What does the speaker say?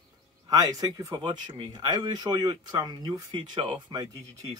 Hi, thank you for watching me. I will show you some new feature of my DGT.